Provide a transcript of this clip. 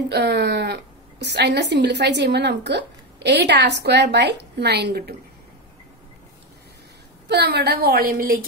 അതിനെ സിംപ്ലിഫൈ ചെയ്യുമ്പോൾ നമുക്ക് 8r² by 9 കിട്ടും. ഇപ്പൊ നമ്മുടെ വോളിയമിലേക്ക്.